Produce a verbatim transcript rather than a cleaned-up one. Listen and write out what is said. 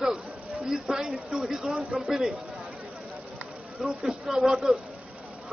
He signed to his own company through Krishna Waters.